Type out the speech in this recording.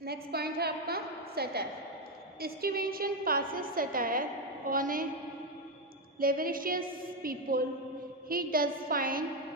Next point है आपका satire. Stevenson passes satire on a laboriousness people. He does find.